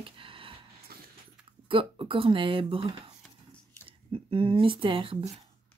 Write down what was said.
Cornèbre. Mystherbe.